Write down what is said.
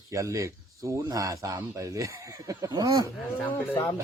เขียนเลข053ไปเลย 3ไปเลย สาม